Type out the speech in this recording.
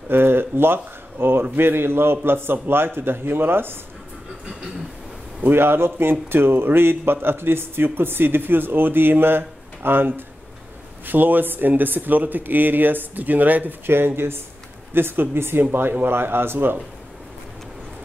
Lack or very low blood supply to the humerus. We are not meant to read, but at least you could see diffuse edema and fluids in the sclerotic areas, degenerative changes. This could be seen by MRI as well.